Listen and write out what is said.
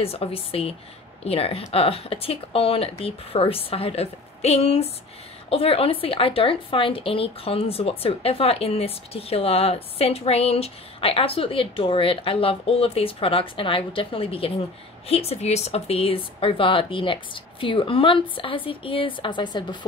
Is obviously, you know, a tick on the pro side of things. Although honestly, I don't find any cons whatsoever in this particular scent range. I absolutely adore it. I love all of these products and I will definitely be getting heaps of use of these over the next few months, as it is, as I said before.